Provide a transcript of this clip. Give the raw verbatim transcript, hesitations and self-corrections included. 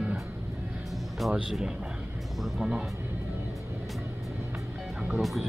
ダージリン、これかな。ひゃくろくじゅう。